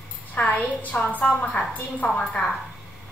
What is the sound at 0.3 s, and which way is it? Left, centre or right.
A woman's voice, left.